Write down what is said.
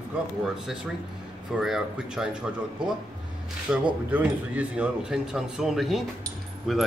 Got or accessory for our Quickchange hydraulic puller. So what we're doing is we're using a little 10-ton cylinder here with